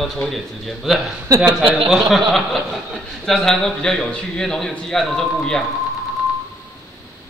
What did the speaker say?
要抽一点时间，不是这样才能够，这样才能够比较有趣，因为同学自己按的时候不一样。